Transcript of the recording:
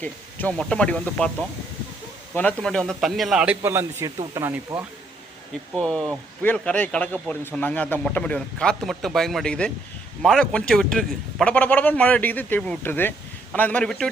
Okay, சும்மா மொட்டை மாடி வந்து பார்த்தோம். கொஞ்ச நேரத்துக்கு முன்னாடி வந்து தண்ணியெல்லாம் அடைப்பெல்லாம் இருந்துச்சு, எடுத்து விட்டேன் நான். இப்போது புயல் கரையை கடக்க போகிறேன்னு சொன்னாங்க. அதான் மொட்டை மாடி வந்து காற்று மட்டும் பயங்கரமாக அடிக்குது. மழை கொஞ்சம் விட்டுருக்கு, பட பட படபடன்னு மழை அடிக்குது, திரும்பி விட்டுருது. ஆனால் இந்த மாதிரி விட்டு.